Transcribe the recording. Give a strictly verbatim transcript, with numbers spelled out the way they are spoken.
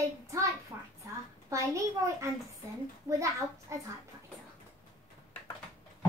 The Typewriter by Leroy Anderson without a typewriter.